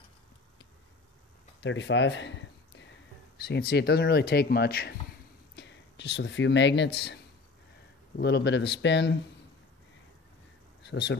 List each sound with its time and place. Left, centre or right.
1.6 s speech: left
8.2 s speech: left
10.8 s speech: left